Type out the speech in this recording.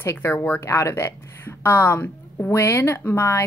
Take their work out of it. When my